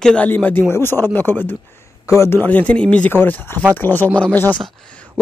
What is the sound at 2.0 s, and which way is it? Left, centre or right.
Speech, left.